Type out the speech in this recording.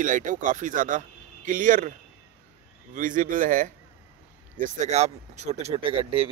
Light है वो काफ़ी ज़्यादा क्लियर विजिबल है, जिससे कि आप छोटे छोटे गड्ढे।